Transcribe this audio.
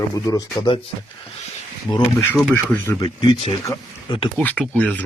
Буду розкладатися, бо робиш, робиш, хоч зробити. Дивіться, яка отаку штуку я зробив.